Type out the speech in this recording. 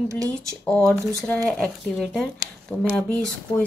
Bleach और दूसरा है एक्टिवेटर। तो मैं अभी इसको